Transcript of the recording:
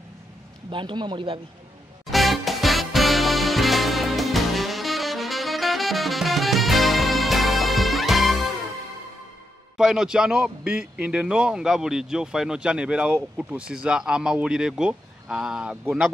Bantu mwe muli babi. Final Channel, be in the know. Nga bulijjo Final Channel ebeerawo okutuusiza amawulire go gonna.